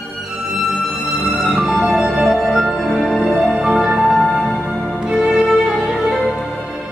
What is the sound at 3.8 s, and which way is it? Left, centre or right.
Music, centre.